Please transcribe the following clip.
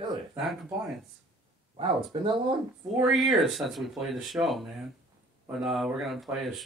Really? Noncompliance. Wow, it's been that long? 4 years since we played the show, man. But we're going to play a